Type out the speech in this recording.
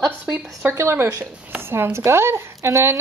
Upsweep circular motion. Sounds good. And then